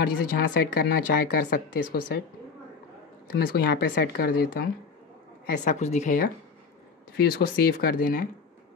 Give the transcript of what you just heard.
मर्जी से जहाँ सेट करना चाहे कर सकते हैं इसको सेट। तो मैं इसको यहाँ पे सेट कर देता हूँ, ऐसा कुछ दिखेगा। फिर इसको सेव कर देना है।